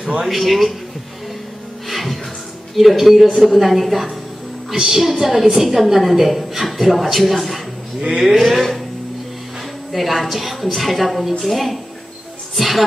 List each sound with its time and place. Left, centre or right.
0.4 s a woman's voice: centre
1.9 s music: centre
2.7 s a woman's voice: centre
4.7 s a woman's voice: right; by 7.6 s centre
8.3 s a sound: centre
9.9 s a woman's voice: centre